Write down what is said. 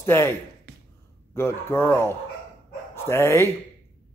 Stay. Good girl. Stay.